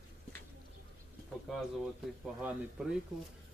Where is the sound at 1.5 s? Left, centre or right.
Centre.